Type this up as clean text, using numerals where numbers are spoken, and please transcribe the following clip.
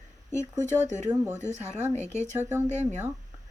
이 구조들은 모두 사람에게 적용되며.